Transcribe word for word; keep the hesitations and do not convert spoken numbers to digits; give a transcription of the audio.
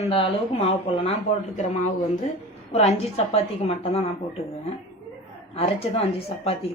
அளவுக்கு மாவு போடலாம். நான் போட்டிருக்கிற மாவு வந்து ஒரு அஞ்சு சப்பாத்திக்கு மட்டும்தான் நான் போட்டுக்குவேன். அரைச்சதும் அஞ்சு சப்பாத்திக்கு.